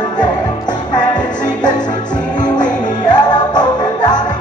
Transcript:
Day. And itsy bitsy teeny weeny yellow polka dot.